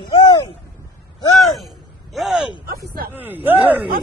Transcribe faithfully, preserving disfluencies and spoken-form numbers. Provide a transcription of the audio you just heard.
Hey! Hey! Hey! Officer. Hey!